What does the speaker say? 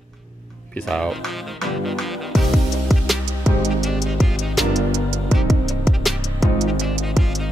Peace out.